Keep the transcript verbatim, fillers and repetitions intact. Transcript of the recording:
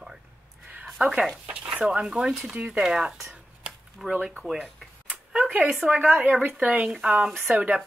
Card. Okay, so I'm going to do that really quick. Okay, so I got everything um, sewed up.